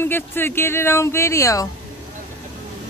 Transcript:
Get to get it on video.